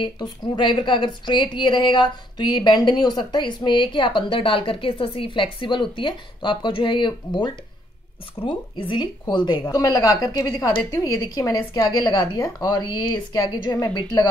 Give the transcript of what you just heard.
तो screw driver का अगर स्ट्रेट ये रहेगा तो ये बेंड नहीं हो सकता। इसमें ये कि आप अंदर डाल करके इस तरह से फ्लेक्सिबल होती है तो आपका जो है ये bolt screw easily खोल देगा। तो मैं लगा करके भी दिखा देती हूँ। ये देखिए मैंने इसके आगे लगा दिया और ये इसके आगे जो है मैं बिट लगा।